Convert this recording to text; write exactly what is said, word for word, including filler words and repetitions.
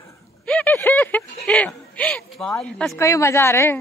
उसको ही मजा आ रहा है।